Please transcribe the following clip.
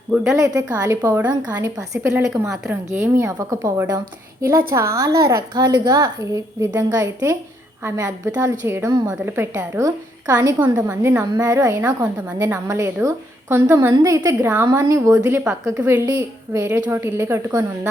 గుడ్డలైతే కాలిపోవడం, కానీ పసిపిల్లలకి మాత్రం ఏమీ అవ్వకపోవడం, ఇలా చాలా రకాలుగా ఈ విధంగా అయితే ఆమె అద్భుతాలు చేయడం మొదలుపెట్టారు. కానీ కొంతమంది నమ్మారు, అయినా కొంతమంది నమ్మలేదు. కొంతమంది అయితే గ్రామాన్ని వదిలి పక్కకి వెళ్ళి వేరే చోట ఇల్లు కట్టుకొని ఉందాం.